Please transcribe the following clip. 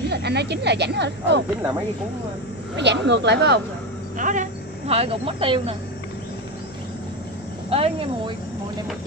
Anh nói chính là rảnh thôi phải không? Chính là mấy cái cuốn nó rảnh ngược lại phải không? Đó đó. Thôi gục mất tiêu nè. Ê nghe mùi này mùi.